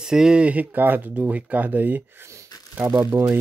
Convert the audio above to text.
Ricardo, do Ricardo aí. Acaba bom aí.